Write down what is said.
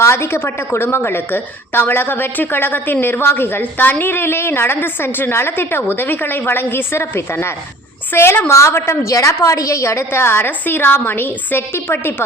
பாதிக்கப்பட்ட குடும்பங்களுக்கு தமிழக வெற்றிக் கழகத்தின் நிர்வாகிகள் தண்ணீரிலே நடந்து சென்று நலத்திட்ட உதவிகளை வழங்கி சிறப்பித்தனர். சேலம் மாவட்டம் எடப்பாடியை அடுத்த அரசிராமணி செட்டிப்பட்டி